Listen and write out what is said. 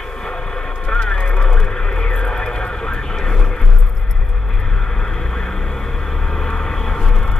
All right, well, good to see you. God bless you.